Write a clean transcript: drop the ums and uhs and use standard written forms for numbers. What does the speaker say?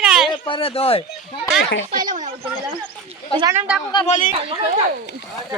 ए परे दोय। सोनम डाकू का बोली।